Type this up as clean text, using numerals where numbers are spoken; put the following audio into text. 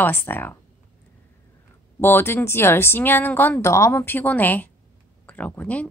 왔어요. 뭐든지 열심히 하는 건 너무 피곤해. 그러고는